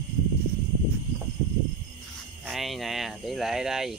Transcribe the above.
Đây nè, tỷ lệ đây.